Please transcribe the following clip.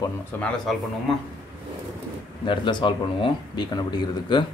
பண்ணணும். ஸோ மேலே சால்வ் பண்ணுவோமா? இந்த இடத்துல சால்வ் பண்ணுவோம் பி கண்டுபிடிக்கிறதுக்கு.